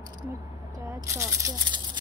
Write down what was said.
Muab cov tso thiab.